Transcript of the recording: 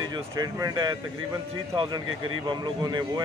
जो स्टेटमेंट है तकरीबन 3000 के करीब हम लोगों ने वो।